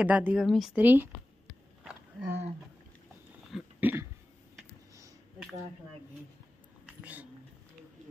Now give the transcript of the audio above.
दादी का मिस्त्री। हाँ।